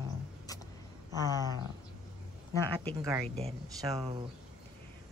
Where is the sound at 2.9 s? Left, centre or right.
Centre.